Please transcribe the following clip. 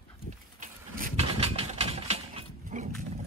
(no speech)